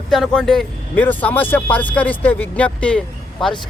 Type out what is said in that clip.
అనుకోండి, మీరు సమస్య పరిష్కరిస్తే విజ్ఞప్తి.